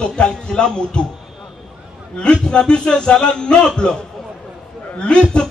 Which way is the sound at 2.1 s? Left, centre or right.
Left.